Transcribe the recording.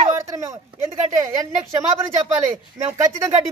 మేము ఎందుకంటే వెంటనే క్షమాపణ చెప్పాలి. మేము ఖచ్చితంగా.